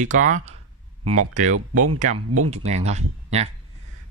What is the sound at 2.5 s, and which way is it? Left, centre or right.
Speech, centre.